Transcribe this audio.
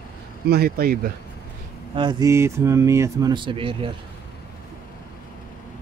ما هي طيبة. هذه 878 ريال.